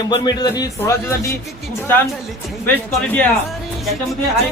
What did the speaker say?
100 मीटरसाठी, 1600साठी खूप छान best quality आहे हा. त्याच्यामध्ये हा एक.